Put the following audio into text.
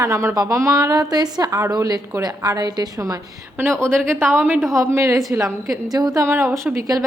আর আমার বাবা মারা তো এসে আরও লেট করে 2:30-এর সময়, মানে ওদেরকে তাও আমি ঢপ মেরেছিলাম, যেহেতু আমার অবশ্য বিকেলবেলা।